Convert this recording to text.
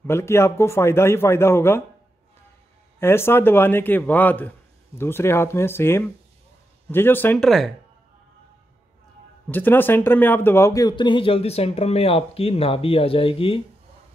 बल्कि आपको फ़ायदा ही फ़ायदा होगा। ऐसा दबाने के बाद दूसरे हाथ में सेम, ये जो सेंटर है, जितना सेंटर में आप दबाओगे उतनी ही जल्दी सेंटर में आपकी नाभि आ जाएगी।